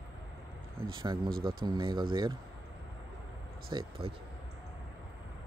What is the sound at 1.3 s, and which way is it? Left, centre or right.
Speech, right.